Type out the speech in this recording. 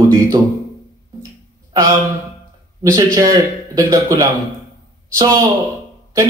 Dito. Mr. Chair, dagdag ko lang. So,